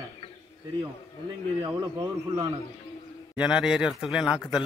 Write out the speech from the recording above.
தெரியும் வெள்ளியங்கிரி அவ்வளோ பவர்ஃபுல்லானது. கொஞ்ச நேரம் ஏறி வரத்துக்குள்ளே நாக்கு தள்ளு.